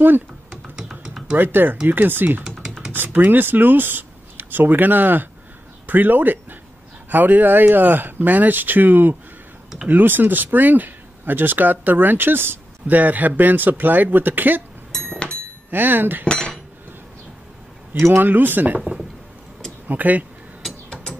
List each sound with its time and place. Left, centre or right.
1.3 s speech: right
12.8 s speech: right
15.7 s speech: right
16.3 s cutlery: centre
17.9 s a man's voice: right
18.2 s speech: right
19.9 s speech: right
20.6 s a sound: centre